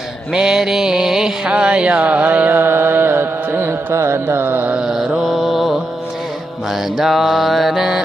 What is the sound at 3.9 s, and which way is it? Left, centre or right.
Mantra, right.